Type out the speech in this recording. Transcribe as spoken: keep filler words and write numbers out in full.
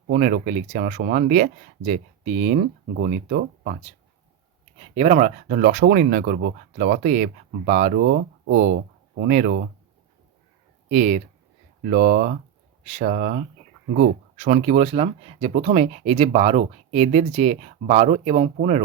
পনেরোকে লিখছি আমরা সমান দিয়ে যে তিন গুণিত পাঁচ। এবার আমরা যখন লসাগু নির্ণয় করব, তাহলে অতএব বারো ও পনেরো এর ল সা গু সমান কী বলেছিলাম যে প্রথমে এই যে বারো, এদের যে বারো এবং পনেরো।